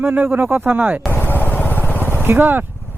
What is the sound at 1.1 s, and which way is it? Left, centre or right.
Vehicle, left.